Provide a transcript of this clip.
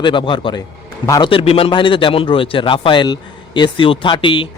ব্যবহার করে। ভারতের বিমান বাহিনীতে যেমন রয়েছে রাফায়েল, Su-30।